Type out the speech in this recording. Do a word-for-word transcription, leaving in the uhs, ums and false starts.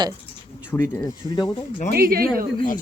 ছুরিটা ছুরিটা কোথায়? এই যে, এই যে।